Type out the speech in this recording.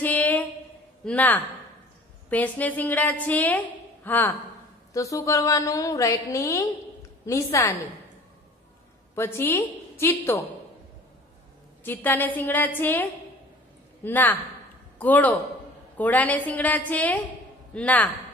છે? ના. ભેંસને શિંગડા છે? હા. તો શું કરવાનું? રાઈટની નિશાની. પછી ચિત્તો. ચિત્તાને શિંગડા છે? ના. ઘોડો. ઘોડાને શિંગડા છે? ના.